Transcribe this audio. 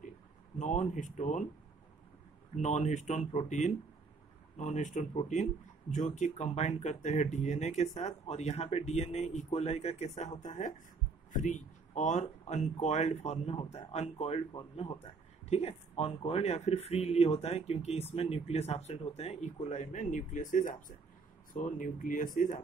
Non histone protein जो कि combine करते हैं डीएनए के साथ। और यहाँ पे DNA E coli का कैसा होता है, फ्री और अनकॉइल्ड फॉर्म में होता है, अनकॉइल्ड फॉर्म में होता है, ठीक है। अनकॉइल्ड या फिर फ्रीली होता है क्योंकि इसमें न्यूक्लियस एब्सेंट होते हैं, इकोलाई में nucleus is absent, so nucleus is।